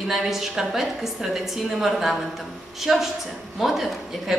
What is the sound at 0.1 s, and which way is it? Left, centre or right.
A woman's voice, centre.